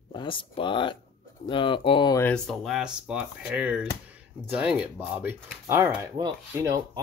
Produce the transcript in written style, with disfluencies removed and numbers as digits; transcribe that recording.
Last spot. Oh, and it's the last spot pairs. Dang it, Bobby. All right, well, you know,